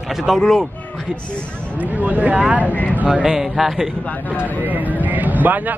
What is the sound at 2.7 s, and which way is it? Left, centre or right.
Speech, left.